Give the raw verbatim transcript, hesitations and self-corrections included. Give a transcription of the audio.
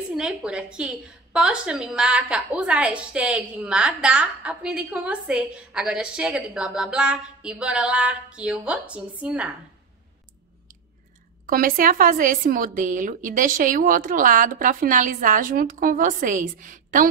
Ensinei por aqui, posta, me marca, usa a hashtag Madá, aprendi com você. Agora chega de blá blá blá e bora lá que eu vou te ensinar. Comecei a fazer esse modelo e deixei o outro lado para finalizar junto com vocês. Então,